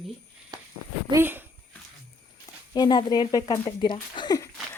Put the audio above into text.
ರೀ, ಏನಾದರೂ ಹೇಳ್ಬೇಕಂತ ಇದ್ದೀರಾ?